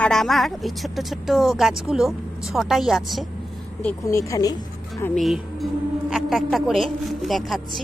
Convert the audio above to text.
আর আমার ওই ছোট্ট ছোট্ট গাছগুলো ছটাই আছে। দেখুন এখানে আমি একটা একটা করে দেখাচ্ছি।